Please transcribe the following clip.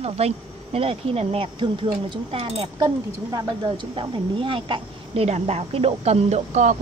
Vào vênh. Nên là khi là nẹp, thường thường là chúng ta nẹp cân thì chúng ta bao giờ chúng ta cũng phải mí hai cạnh để đảm bảo cái độ cầm, độ co.